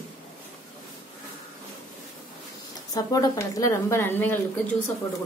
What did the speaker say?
சப்போட்டா பழத்தில் ரொம்ப நன்மைகள் இருக்குது. ஜூஸை போட்டு.